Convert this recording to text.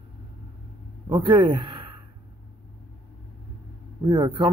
Okay, we are coming.